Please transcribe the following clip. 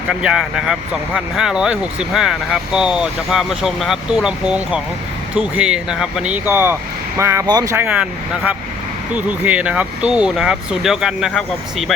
กันยานะครับ 2565 นะครับ ก็จะพามาชมนะครับ ตู้ลำโพงของ 2K นะครับ วันนี้ก็มาพร้อมใช้งานนะครับ ตู้ 2K นะครับ ตู้นะครับสูตรเดียวกันนะครับกับ4